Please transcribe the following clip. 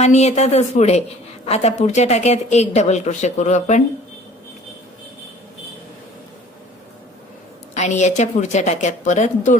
आणि येतातच पुढे. आता पुढच्या टाक्यात एक डबल क्रोशे करू आपण आणि याच्या पुढच्या टाक्यात परत दोन.